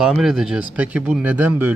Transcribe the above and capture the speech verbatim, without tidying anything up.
Tamir edeceğiz. Peki bu neden böyle?